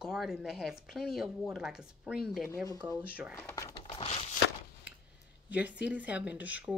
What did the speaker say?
Garden that has plenty of water, like a spring that never goes dry. Your cities have been destroyed.